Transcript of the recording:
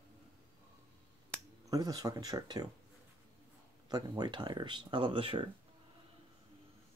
Look at this fucking shirt too. Fucking white tigers. I love this shirt.